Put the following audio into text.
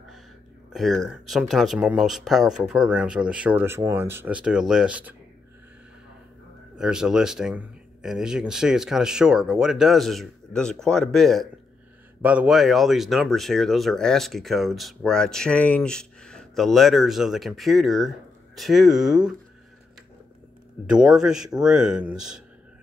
Here, sometimes the most powerful programs are the shortest ones. Let's do a list. There's a listing, and as you can see, it's kind of short, but what it does is it does it quite a bit. By the way, all these numbers here, those are ASCII codes where I changed the letters of the computer to Dwarvish runes.